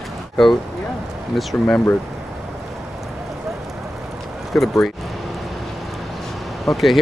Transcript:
Coat. Yeah. Misremembered. It's got a breed. Okay, here.